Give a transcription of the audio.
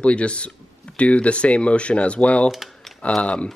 Just do the same motion as well.